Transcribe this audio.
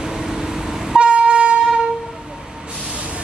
(no speech)